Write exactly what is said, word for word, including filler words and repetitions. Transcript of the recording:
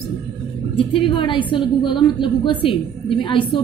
جتھے وی ورڈ آئسو لگو گا، اوہدا مطلب ہوؤ گا سیم، جیویں آئسو۔